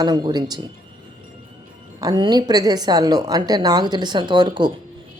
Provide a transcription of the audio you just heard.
గురించి అన్ని ప్రదేశాల్లో అంటే నాకు తెలిసినంత వరకు.